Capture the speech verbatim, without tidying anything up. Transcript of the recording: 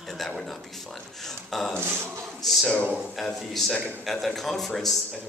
And that would not be fun. Um, so at the second, at that conference, I